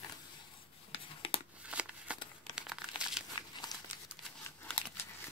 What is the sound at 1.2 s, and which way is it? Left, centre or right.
Tearing, left.